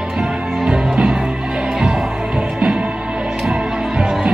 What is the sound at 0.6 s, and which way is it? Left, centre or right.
Music, centre.